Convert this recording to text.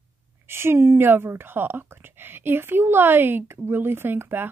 She never talked. If you, like, really think back.